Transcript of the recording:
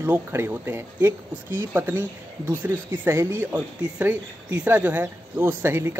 लोग खड़े होते हैं, एक उसकी ही पत्नी, दूसरी उसकी सहेली और तीसरा जो है वो सहेली का।